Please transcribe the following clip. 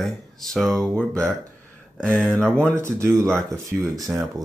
So we're back, and I wanted to do like a few examples.